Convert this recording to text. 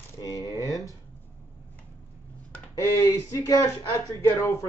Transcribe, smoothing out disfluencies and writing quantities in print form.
And a Sikash Andrighetto for